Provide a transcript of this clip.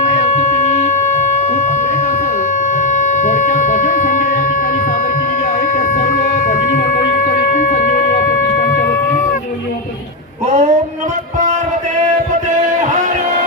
होतं. त्यांनी खूप सुरेख असं थोडक्यात भजन संध्या या ठिकाणी सादर केलेली आहे. त्या सर्व भजनी मंडळींचं देखील संजीवनी युवा प्रतिष्ठानच्या वतीने, संजीवनी युवा प्रतिष्ठान. ओम नमः पार्वते पते हर.